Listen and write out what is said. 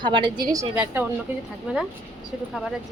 খাবারের জিনিস, এই ব্যাগটা অন্য কিছু থাকবে না, শুধু খাবারের।